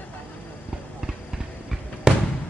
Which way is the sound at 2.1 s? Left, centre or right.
Centre.